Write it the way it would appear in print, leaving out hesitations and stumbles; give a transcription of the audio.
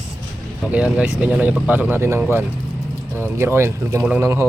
Okay yan guys, ganyan lang yung pagpasok natin ng gear oil. Lagyan mo lang ng hose.